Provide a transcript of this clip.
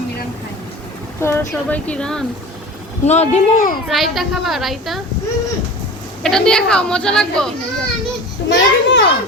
তোরা সবাই কি রান? না দিমু। রাইতা খাবা? রাইতা এটা দিয়ে খাও, মজা লাগবো। তোমার দিমু।